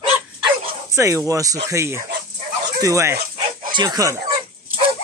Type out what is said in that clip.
这一窝是可以对外接客的。